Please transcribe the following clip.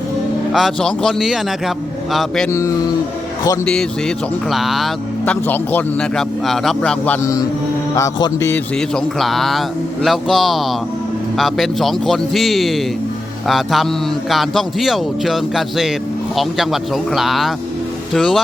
สองคนนี้นะครับเป็น คนดีศรีสงขลาทั้งสองคนนะครับรับรางวัล คนดีศรีสงขลาแล้วก็ เป็นสองคนที่ ทำการท่องเที่ยวเชิงเกษตรของจังหวัดสงขลา ถือว่า